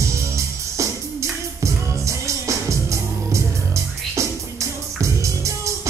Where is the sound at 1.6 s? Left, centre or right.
Right.